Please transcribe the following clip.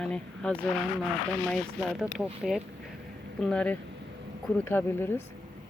Yani Haziranlarda, Mayıslarda toplayıp bunları kurutabiliriz.